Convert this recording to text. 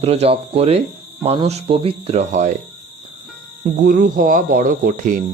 জপ করে মানুষ পবিত্র হয়। গুরু হওয়া বড় কঠিন।